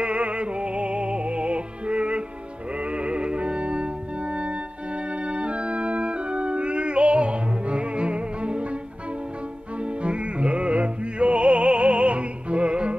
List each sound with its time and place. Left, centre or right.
0.0 s music: right
5.2 s organ: right
10.0 s music: right